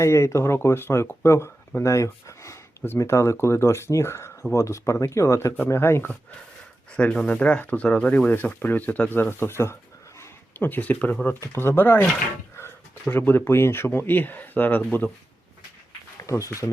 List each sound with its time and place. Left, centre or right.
0.0 s speech: left
6.9 s speech: centre
11.3 s speech: left
16.2 s speech: left